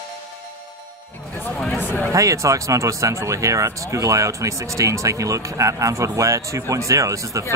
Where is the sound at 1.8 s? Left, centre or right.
Left.